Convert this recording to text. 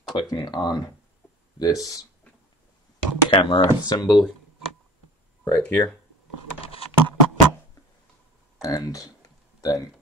Clicking on this camera symbol right here, and then